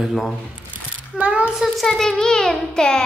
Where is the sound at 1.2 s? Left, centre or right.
Right.